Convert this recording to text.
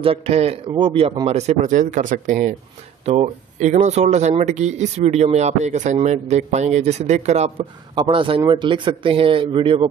Project हैं वो भी आप हमारे से परचेज कर सकते हैं। तो इग्नू सोल्ड असाइनमेंट की इस वीडियो में आप एक असाइनमेंट देख पाएंगे, जिसे देखकर आप अपना असाइनमेंट लिख सकते हैं। वीडियो को।